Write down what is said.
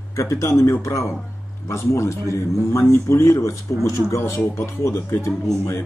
Капитан имел право, возможность манипулировать с помощью гауссового подхода к этим двум